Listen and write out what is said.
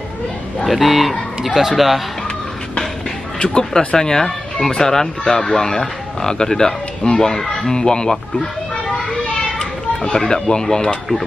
Jadi jika sudah cukup rasanya pembesaran, kita buang ya, agar tidak membuang waktu, agar tidak buang-buang waktu.